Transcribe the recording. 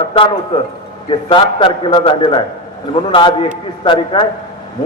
मतदान होतं ते 7 तारखेला झालेलं आहे आणि म्हणून आज 31 तारीख आहे.